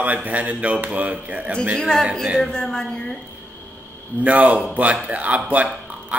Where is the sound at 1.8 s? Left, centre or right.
Centre.